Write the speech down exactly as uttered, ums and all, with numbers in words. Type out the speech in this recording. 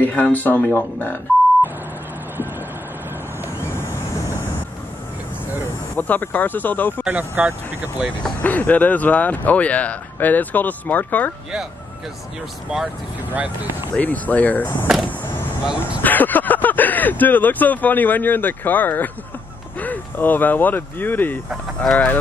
Handsome young man. What type of car is this, Odofu? Kind of car to pick up ladies. It is, man. Oh yeah. Wait, it's called a smart car? Yeah, because you're smart if you drive this. Lady Slayer. Do I look smart? Dude, it looks so funny when you're in the car. Oh man, what a beauty. All right.